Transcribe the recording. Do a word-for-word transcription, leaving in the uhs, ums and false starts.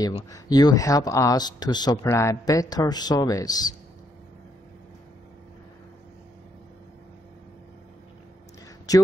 You help us to supply better service.